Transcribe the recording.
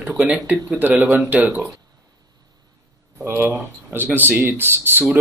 To connect it with the relevant telco. As you can see, it's sudo.